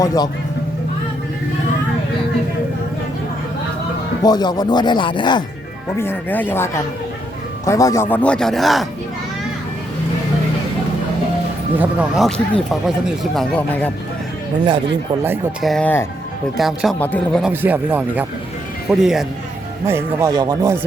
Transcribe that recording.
หยอก บ่หยอกว่านวดได้หลานเด้อบ่มีหยังหรอกเด้ออย่าว่ากัน คอยบ่หยอกว่านวดเจ้าเด้อ นี่ครับพี่น้องเอาคลิปนี้ฝากไว้สนิทคลิปหนังก็ไหมครับ มึงแล้วอย่าลืมกดไลค์กดแชร์กดติดตามช่องหมาตุ้ยและเพื่อน Official พี่น้องนี่ครับ ผู้ดีอันไม่เห็นก็บ่หยอกว่านวด